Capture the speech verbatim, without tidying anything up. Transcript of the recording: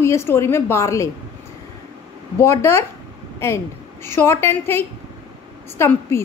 हुई है स्टोरी में barley. Border end, short and thick, stumpy.